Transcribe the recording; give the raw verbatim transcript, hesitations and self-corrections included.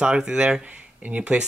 Solder through there, and you place